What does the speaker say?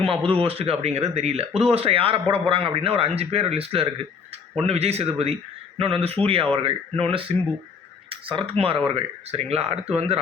புது ஹோஸ்ட்டுக்கு அப்படிங்கிறது தெரியல. புது ஹோஸ்ட்டை யாரை போட போகிறாங்க அப்படின்னா ஒரு 5 பேர் லிஸ்ட்டில் இருக்குது. ஒன்று விஜய் சேதுபதி, இன்னொன்று வந்து சூர்யா அவர்கள், இன்னொன்று சிம்பு, சரத்குமார் அவர்கள், சரிங்களா. அடுத்து வந்து